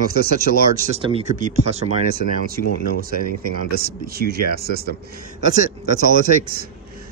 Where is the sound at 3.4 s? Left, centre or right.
Right.